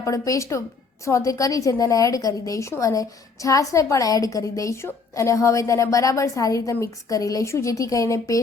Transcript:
આપણે paste sauté કરી છે તેને એડ કરી દઈશું અને છાશને પણ એડ કરી દઈશું અને હવે તેને બરાબર સારી રીતે મિક્સ કરી લઈશું, જેથી કરીને પેસ્ટ.